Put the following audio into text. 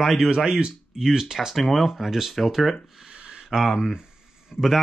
What I do is I use testing oil and I just filter it. But that